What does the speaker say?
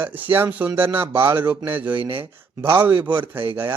શ્યામ સુંદરના બાળ રૂપને જોઈને ભાવ વિભોર થઈ ગયા.